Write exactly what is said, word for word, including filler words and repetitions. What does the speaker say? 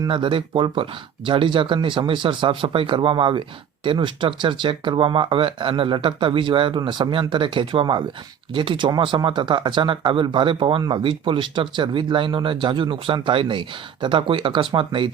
દરેક પોલ પર ઝાડી ઝાકળની સમયસર સાફ સફાઈ કરવામાં આવે, તેનું સ્ટ્રક્ચર ચેક કરવામાં આવે અને લટકતા વીજ વાયરોને સમયાંતરે ખેંચવામાં આવે, જેથી ચોમાસામાં તથા અચાનક આવેલ ભારે પવનમાં વીજ પોલ સ્ટ્રક્ચર, વીજ લાઇનોને ઝાઝું નુકસાન થાય નહીં તથા કોઈ અકસ્માત નહીં.